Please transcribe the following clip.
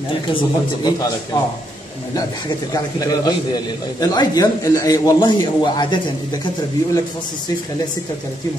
أنا كده ظبطت إيه؟ نظبطها على كام؟ لا، دي حاجة ترجع لك انت بقى. لا، ال ideal. ال ideal والله هو عادة الدكاترة بيقول لك في فصل الصيف خليها 36.